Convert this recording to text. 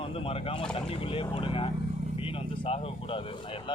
வந்து மறக்காமல் தண்ணிக்குள்ளேயே போடுங்க. மீன் வந்து சாகக்கூடாது. நான் எல்லா